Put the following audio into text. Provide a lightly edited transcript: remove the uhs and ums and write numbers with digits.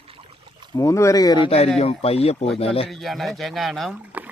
3 പേര് കയറിയിട്ടായിരിക്കും പയ്യെ പോകുന്നത് അല്ലേ? ചെങ്ങാണം.